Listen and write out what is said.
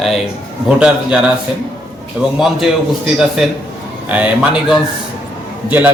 Voter যারা আছেন এবং মঞ্চে উপস্থিত আছেন মানিকগঞ্জ জেলা।